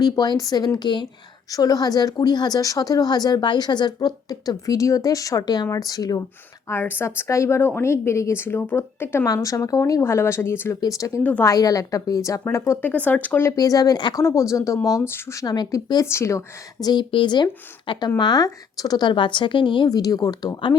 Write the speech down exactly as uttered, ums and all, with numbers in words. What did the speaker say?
Point seven কে, ষোলো হাজার, কুড়ি হাজার, সতেরো হাজার, বাইশ হাজার প্রত্যেকটা ভিডিওতে শর্টে আমার ছিল। আর সাবস্ক্রাইবারও অনেক বেড়ে গেছিলো। প্রত্যেকটা মানুষ আমাকে অনেক ভালোবাসা দিয়েছিলো। পেজটা কিন্তু ভাইরাল একটা পেজ, আপনারা প্রত্যেকে সার্চ করলে পেয়ে যাবেন। এখনও পর্যন্ত মমস শুশ নামে একটি পেজ ছিল, যেই পেজে একটা মা ছোটো তার বাচ্চাকে নিয়ে ভিডিও করতো। আমি।